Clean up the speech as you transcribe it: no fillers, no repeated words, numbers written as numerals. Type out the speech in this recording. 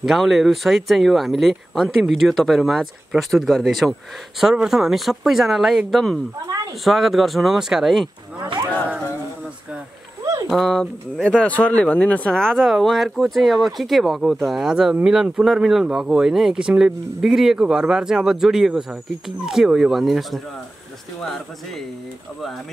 गाउँलेहरू सहित चाहिँ यो हामीले अन्तिम भिडियो तपाईँहरूमाझ प्रस्तुत गर्दैछौँ। सर्वप्रथम हामी सबैजनालाई एकदम स्वागत गर्छौँ। नमस्कार है। यता सरले भनिदिनुहोस् न, आज उहाँहरूको चाहिँ अब के के भएको हो त? आज मिलन पुनर्मिलन भएको होइन, एक किसिमले बिग्रिएको घरबार चाहिँ अब जोडिएको छ कि के हो यो भनिदिनुहोस् न। जस्तै उहाँहरूको चाहिँ अब हामी।